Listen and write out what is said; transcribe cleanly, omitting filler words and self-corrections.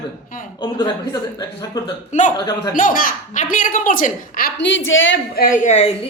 হ্যাঁ। অমুকে থাকবেন, ঠিক আছে, একটা স্বাক্ষর দেন। নো। কালকে আমরা থাকবো। নো, আপনি এরকম বলছেন, আপনি যে।